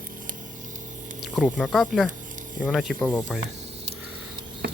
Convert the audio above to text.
Крупна капля, і вона типу лопає.